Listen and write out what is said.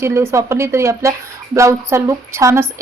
लेस वापरली तरी आपल्या ब्लाऊजचा लुक छानच.